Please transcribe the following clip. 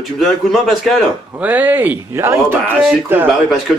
Tu me donnes un coup de main, Pascal? Oui, j'arrive tout de suite. C'est cool, bah oui, Pascal.